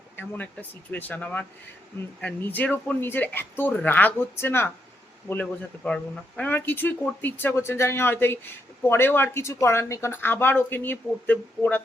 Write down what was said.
এমন একটা সিচুয়েশান। আমার নিজের ওপর নিজের এত রাগ হচ্ছে না বলে বোঝাতে পারবো না। মানে আমার কিছুই করতে ইচ্ছা করছে না, জানি না হয়তো এই পরেও আর কিছু করার নেই, কারণ আবার ওকে নিয়ে পড়তে পড়াতে।